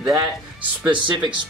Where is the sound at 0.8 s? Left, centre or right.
Right.